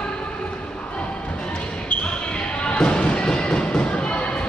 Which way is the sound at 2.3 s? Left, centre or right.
Left.